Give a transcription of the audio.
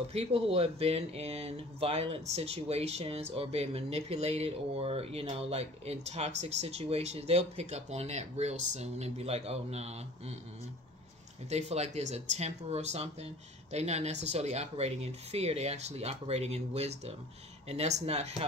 People who have been in violent situations or been manipulated or, you know, like in toxic situations, they'll pick up on that real soon and be like, oh, nah, mm-mm. If they feel like there's a temper or something, they're not necessarily operating in fear. They're actually operating in wisdom. And that's not how